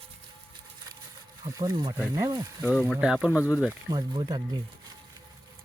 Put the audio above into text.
आपण मोठा आहे नाही बा? हो, मोठा आहे. आपण मजबूत भेटले. मजबूत अगदी.